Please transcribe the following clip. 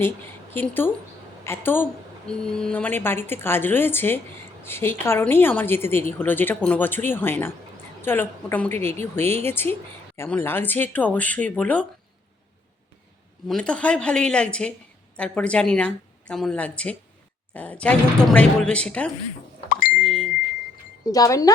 কিন্তু এত মানে বাড়িতে কাজ রয়েছে, সেই কারণেই আমার যেতে দেরি হলো, যেটা কোনো বছরই হয় না। চলো মোটামুটি রেডি হয়েই গেছি। কেমন লাগছে একটু অবশ্যই বলো। মনে তো হয় ভালোই লাগছে, তারপরে জানি না কেমন লাগছে। তা যাই হোক, তোমরাই বলবে সেটা। আমি যাবেন না।